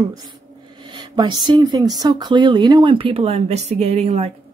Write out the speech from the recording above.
Truth. By seeing things so clearly. You know when people are investigating like